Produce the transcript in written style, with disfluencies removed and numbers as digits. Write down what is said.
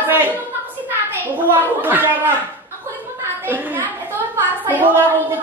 Sasabunutan ko si tate. Kukuha ko kutsara. Ang kulit mo, tate. Yan, ito para sa'yo. Kukuha ko.